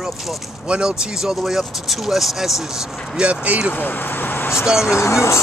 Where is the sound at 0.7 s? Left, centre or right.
Centre.